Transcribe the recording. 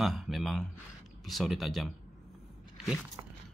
Memang pisau dia tajam. Okey.